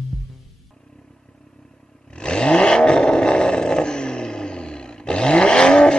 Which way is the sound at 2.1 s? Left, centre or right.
Left.